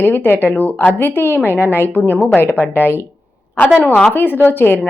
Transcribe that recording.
తెలివితేటలు, అద్వితీయమైన నైపుణ్యము బయటపడ్డాయి. అతను ఆఫీసులో చేరిన.